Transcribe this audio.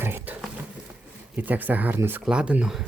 Закрито. І так все гарно складено.